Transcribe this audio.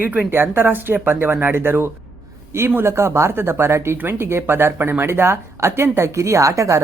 T20 ಅಂತಾರಾಷ್ಟ್ರೀಯ ಪಂದ್ಯವನ್ನಾಡಿದರು. ಈ ಮೂಲಕ ಭಾರತದ ಪರ ಟಿ20ಗೆ ಪದಾರ್ಪಣೆ ಮಾಡಿದ ಅತ್ಯಂತ ಕಿರಿಯ ಆಟಗಾರ.